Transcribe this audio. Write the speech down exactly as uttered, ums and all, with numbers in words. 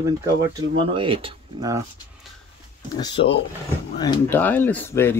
Even cover till one oh eight. Uh, so, and dial is very